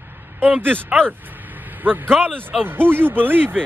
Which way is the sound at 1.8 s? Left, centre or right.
Right.